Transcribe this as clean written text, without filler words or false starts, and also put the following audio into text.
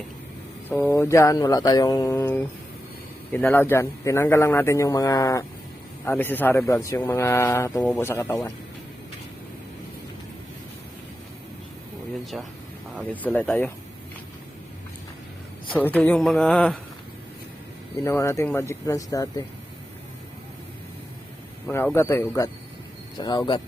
So dyan, wala tayong ginalaw dyan. Tinanggal lang natin yung mga unnecessary branch, yung mga tumubo sa katawan. So yun siya. Against the light tayo. So ito yung mga ginawa nating magic branch dati. Mga ugat eh, ugat. Tsaka ugat.